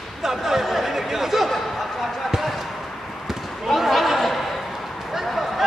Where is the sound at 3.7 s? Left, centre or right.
Centre.